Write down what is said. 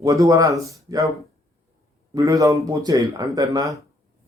वधूवरांस या व्हिडिओ जाऊन पोचेल आणि त्यांना.